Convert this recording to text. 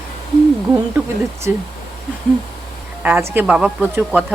ঘুম টুপি দিচ্ছে। আর আজকে বাবা প্রচুর কথা।